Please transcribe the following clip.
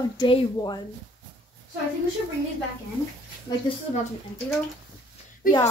Day one. So I think we should bring these back in. Like, this is about to be empty though. Yeah.